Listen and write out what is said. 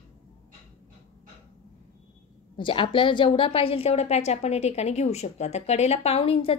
म्हणजे आपल्याला जेवढा पाहिजे तेवढा पॅच आपण या ठिकाणी घेऊ शकतो. आता कडेला 0.75 इंच.